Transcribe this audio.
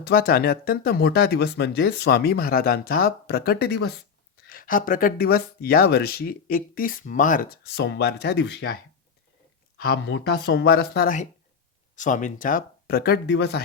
महत्त्वाचा आणि अत्यंत मोठा दिवस म्हणजे स्वामी महाराजांचा प्रकट दिवस. हा प्रकट दिवस यावर्षी 31 मार्च सोमवारच्या दिवशी आहे. हा मोठा सोमवार असणार आहे. स्वामींचा प्रकट दिवस आहे.